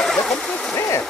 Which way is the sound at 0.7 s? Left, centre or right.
Left.